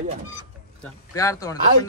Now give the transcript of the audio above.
प्यार तो होने।